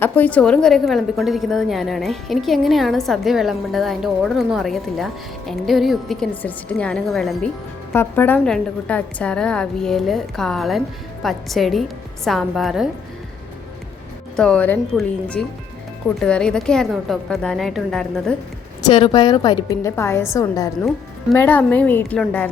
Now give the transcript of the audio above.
അപ്പോൾ ഈ ചോറും കറിയൊക്കെ വിളമ്പിക്കൊണ്ടിരിക്കുന്നത് ഞാനാണേ. എനിക്ക് എങ്ങനെയാണ് സദ്യ വിളമ്പേണ്ടത്, അതിന്റെ ഓർഡറൊന്നും അറിയത്തില്ല. എന്റെ ഒരു യുക്തിക്കനുസരിച്ചിട്ട് ഞാനങ്ങ് വിളമ്പി. പപ്പടം, 2 കൂട്ടം അച്ചാറ്, അവിയൽ, കാളൻ, പച്ചടി, സാമ്പാർ, തോരൻ, പുളിയിഞ്ചി, കൂട്ടുകറി, ഇതൊക്കെയായിരുന്നു കേട്ടോ പ്രധാനമായിട്ടുണ്ടായിരുന്നത്. ചെറുപയർ പരിപ്പിന്റെ പായസം ഉണ്ടായിരുന്നു. അമ്മയുടെ അമ്മയും വീട്ടിലുണ്ടായിരുന്നു.